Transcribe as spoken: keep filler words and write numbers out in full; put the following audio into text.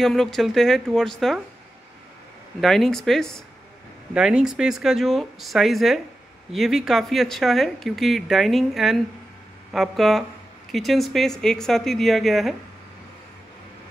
हम लोग चलते हैं towards the dining space. Dining space का जो साइज़ है ये भी काफ़ी अच्छा है, क्योंकि डाइनिंग एंड आपका किचन स्पेस एक साथ ही दिया गया है।